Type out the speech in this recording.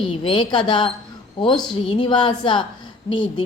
ఇవే కదా. ఓ శ్రీనివాస, నీ.